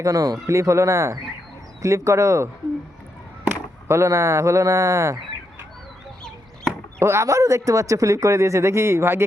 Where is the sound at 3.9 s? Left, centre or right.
Right.